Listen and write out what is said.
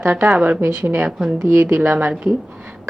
কাঁথাটা আবার মেশিনে এখন দিয়ে দিলাম আর কি।